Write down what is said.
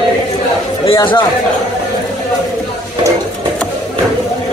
এই আসা।